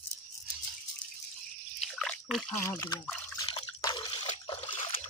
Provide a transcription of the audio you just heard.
ওই ফাঁকা দিলাম।